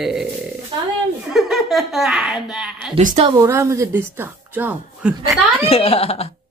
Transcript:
बता दे। डिस्टर्ब हो रहा है मुझे, डिस्टर्ब। जाओ। बता दे।